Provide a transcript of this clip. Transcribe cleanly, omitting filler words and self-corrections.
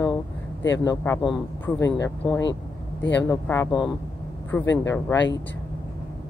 They have no problem proving their point. They have no problem proving they're right.